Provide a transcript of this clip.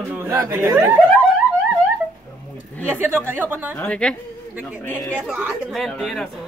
Y es cierto lo que dijo, pues no. ¿De qué? De que dije que eso, ah, que no. Mentira.